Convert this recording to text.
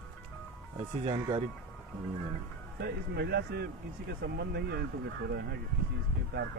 ऐसी जानकारी नहीं मैंने। सर, इस महिला से किसी का संबंध नहीं है, इंटरोगेट हो रहे हैं कि किसी इसके तार का।